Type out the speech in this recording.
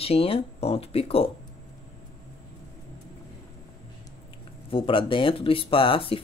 Ponto picô. Vou pra dentro do espaço e